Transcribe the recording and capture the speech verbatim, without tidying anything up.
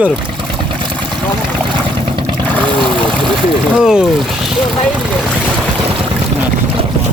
Oh.